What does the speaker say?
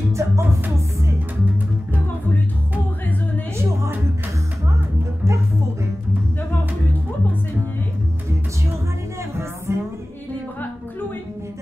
Enfoncé. D'avoir voulu trop raisonner. Tu auras le crâne perforé. D'avoir voulu trop enseigner. Tu auras les lèvres scellées et les bras cloués.